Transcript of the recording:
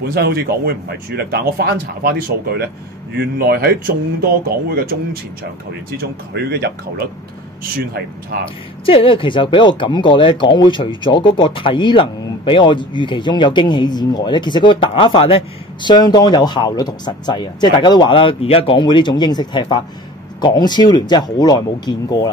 本身好似港會唔係主力，但我翻查翻啲數據咧，原來喺眾多港會嘅中前場球員之中，佢嘅入球率算係唔差嘅。即係咧，其實俾我感覺咧，港會除咗嗰個體能俾我預期中有驚喜以外咧，其實嗰個打法咧相當有效率同實際啊！即係大家都話啦，而家港會呢種英式踢法，港超聯真係好耐冇見過啦。